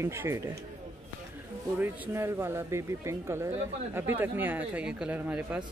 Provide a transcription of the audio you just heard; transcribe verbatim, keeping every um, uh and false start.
Pink shade है, original वाला baby pink colour है। अभी तक नहीं आया था ये कलर हमारे पास।